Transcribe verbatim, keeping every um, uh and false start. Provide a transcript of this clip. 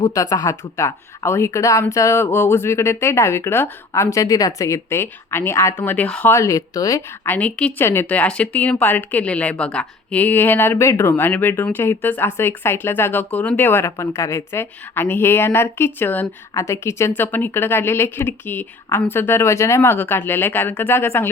भूताचा हात होता. अहो, इकडं आमचं उजवीकडे ते डावीकडं आमच्या दिराचं येते आणि आतमध्ये हॉल येतोय आणि किचन येतोय. असे तीन पार्ट केलेलं आहे बघा. हे येणार बेडरूम आणि बेडरूमच्या इथंच असं एक साईडला जागा करून देवारा पण करायचं आहे. आणि हे येणार किचन. आता किचनचं पण इकडं काढलेलं आहे खिडकी. आमचा दरवाजा नाही मागं काढलेला आहे, कारण का जागा चांगली.